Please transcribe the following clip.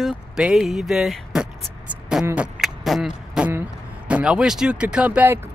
Baby. I wish you could come back.